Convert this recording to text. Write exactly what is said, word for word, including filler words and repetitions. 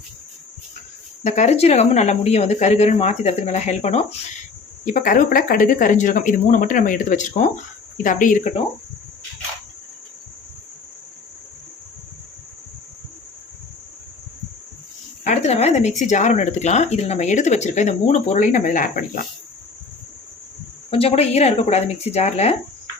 இந்த கருஞ்சீரகமும் நல்லா முடியை வந்து கருகருன்னு மாற்றி தரத்துக்கு நல்லா ஹெல்ப் பண்ணும். இப்போ கருவேப்பிலை, கடுகு, கருஞ்சீரகம் இது மூணு மட்டும் நம்ம எடுத்து வச்சுருக்கோம். இது அப்படியே இருக்கட்டும். அடுத்து நம்ம இந்த மிக்சி ஜார் ஒன்று எடுத்துக்கலாம். இதில் நம்ம எடுத்து வச்சிருக்க இந்த மூணு பொருளையும் நம்ம இதில் ஆட் பண்ணிக்கலாம். கொஞ்சம் கூட ஈரம் இருக்கக்கூடாது மிக்சி ஜாரில்.